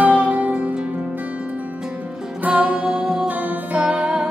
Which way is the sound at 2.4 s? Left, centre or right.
Right.